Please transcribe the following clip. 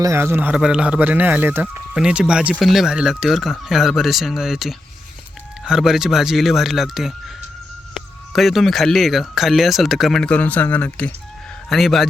अजून हरभऱ्याला हरभरे नाही आले तर, पण याची भाजी पण लय भारी लागते बरं का. ह्या हरभरे शेंगा याची हरभऱ्याची भाजी लय भारी लागते. कधी तुम्ही खाल्ली आहे का? खाल्ली असेल तर कमेंट करून सांगा नक्की. आणि ही भाजी.